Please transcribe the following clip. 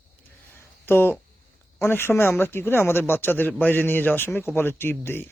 তো অনেক সময় আমরা কি করি, আমাদের বাচ্চাদের বাইরে নিয়ে যাওয়ার সময় কপালে টিপ দেই।